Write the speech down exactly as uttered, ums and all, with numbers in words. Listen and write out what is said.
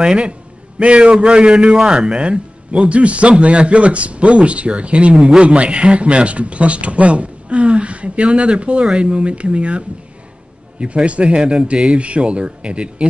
Ain't it? Maybe it'll grow you a new arm, man. Well, do something. I feel exposed here. I can't even wield my Hackmaster plus twelve. Uh, I feel another Polaroid moment coming up. You place the hand on Dave's shoulder, and it